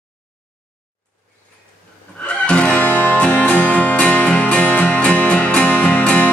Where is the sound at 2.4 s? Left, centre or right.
Centre.